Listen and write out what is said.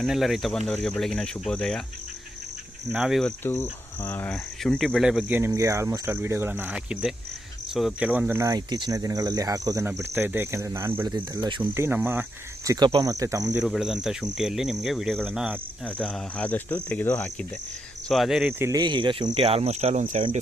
ನನ್ನೆಲ್ಲ ರೈತ ಬಾಂಧವರಿಗೆ ಬೆಳಗಿನ ಶುಭೋದಯ. ನಾವಿವತ್ತು ಶುಂಠಿ ಬೆಳೆ ಬಗ್ಗೆ ನಿಮಗೆ ಆಲ್ಮೋಸ್ಟ್ ಆಲ್ ವೀಡಿಯೋಗಳನ್ನು ಹಾಕಿದ್ದೆ. ಸೊ ಕೆಲವೊಂದನ್ನು ಇತ್ತೀಚಿನ ದಿನಗಳಲ್ಲಿ ಹಾಕೋದನ್ನು ಬಿಡ್ತಾ ಇದ್ದೆ. ಯಾಕೆಂದರೆ ನಾನು ಬೆಳೆದಿದ್ದೆಲ್ಲ ಶುಂಠಿ, ನಮ್ಮ ಚಿಕ್ಕಪ್ಪ ಮತ್ತು ತಮ್ಮದಿರು ಬೆಳೆದಂಥ ಶುಂಠಿಯಲ್ಲಿ ನಿಮಗೆ ವಿಡಿಯೋಗಳನ್ನು ಆದಷ್ಟು ತೆಗೆದು ಹಾಕಿದ್ದೆ. ಸೊ ಅದೇ ರೀತಿಯಲ್ಲಿ ಈಗ ಶುಂಠಿ ಆಲ್ಮೋಸ್ಟ್ ಆಲ್ ಒಂದು 75.